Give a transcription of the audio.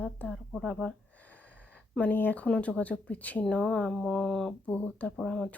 তারপর আবার মানে এখনও যোগাযোগ বিচ্ছিন্ন। আম্মু, আব্বু, তারপর আমার।